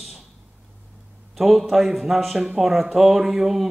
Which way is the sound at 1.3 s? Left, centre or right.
Centre.